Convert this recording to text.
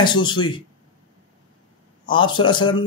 महसूस हुई। आप सल्लल्लाहु अलैहि वसल्लम।